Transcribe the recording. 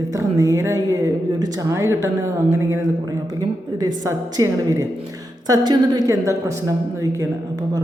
എത്ര നേരമായി ഒരു ചായ കിട്ടാൻ, അങ്ങനെ ഇങ്ങനെ എന്നൊക്കെ പറയും. അപ്പോഴേക്കും ഒരു സച്ചി അങ്ങോട്ട് വരിക. സച്ചി വന്നിട്ട് ചോദിക്കുക, എന്താ പ്രശ്നം എന്ന് ചോദിക്കുകയാണ്. അപ്പോൾ.